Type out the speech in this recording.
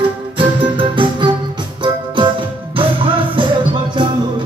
बरखा से बचा लो।